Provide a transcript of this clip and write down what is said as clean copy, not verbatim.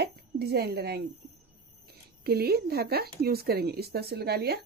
Design लगाएंगे के लिए धागा यूज करेंगे। इस तरह से लगा लिया।